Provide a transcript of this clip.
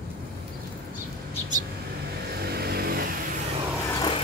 (no speech)